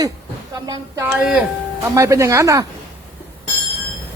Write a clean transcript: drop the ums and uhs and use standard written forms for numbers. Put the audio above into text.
กำลังใจ ทำไมเป็นอย่างนั้นนะ